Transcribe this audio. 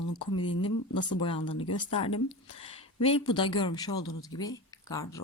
Komodinin nasıl boyandığını gösterdim. Ve bu da görmüş olduğunuz gibi gardırop.